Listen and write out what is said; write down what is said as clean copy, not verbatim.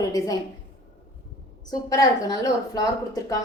Design சூப்பராக இருக்குது. நல்ல ஒரு ஃப்ளவர் கொடுத்துருக்காங்க.